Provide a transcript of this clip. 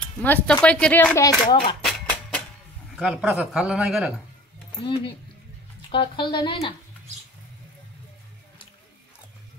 मस्त पैकी रेवडे आहेत हो का. काल प्रसाद खाल्ला नाही गेला का? काय खाल्लं नाही ना.